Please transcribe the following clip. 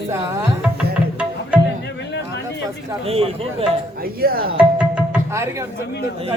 ஐயா. அருகம்.